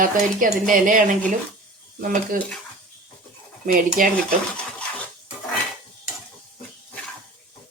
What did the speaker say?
അല്ലാത്തവർക്ക് അതിന്റെ ഇലയാണെങ്കിലും നമുക്ക് മേടിക്കാൻ കിട്ടും.